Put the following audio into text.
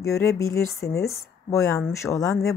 Görebilirsiniz. Boyanmış olan ve